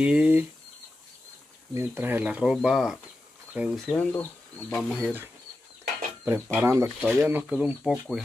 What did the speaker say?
Y mientras el arroz va reduciendo, nos vamos a ir preparando. Todavía nos quedó un poco de